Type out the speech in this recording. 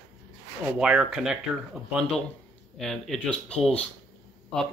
A wire connector, a bundle, and it just pulls up.